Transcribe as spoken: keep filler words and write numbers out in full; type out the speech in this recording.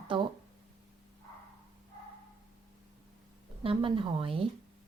โต๊ะ น้ำมันหอย